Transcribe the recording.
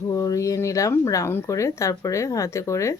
ঘুরিয়ে নিলাম রাউন্ড করে, তারপরে হাতে করে।